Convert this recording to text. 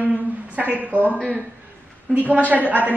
Sakit ko. Hindi ko masyado ata.